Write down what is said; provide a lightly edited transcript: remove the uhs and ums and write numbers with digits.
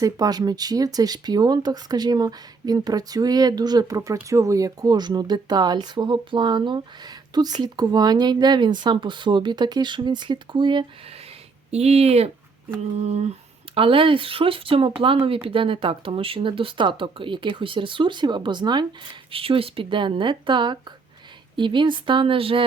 Цей паж мечів, цей шпіон, так скажімо, він працює, дуже пропрацьовує кожну деталь свого плану. Тут слідкування йде, він сам по собі такий, що він слідкує. Але щось в цьому планові піде не так, тому що недостаток якихось ресурсів або знань, щось піде не так, і він стане.